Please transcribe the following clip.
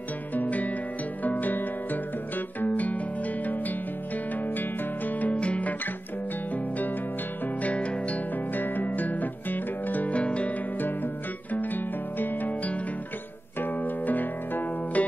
(no speech)